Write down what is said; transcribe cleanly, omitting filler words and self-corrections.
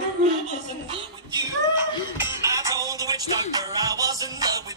I told the witch doctor I was in love with.